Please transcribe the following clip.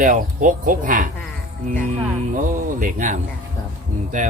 แล้ว665 โอ้เลขงาม ครับ แต่